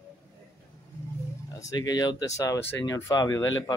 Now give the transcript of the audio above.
Así que ya usted sabe, señor Fabio, dele para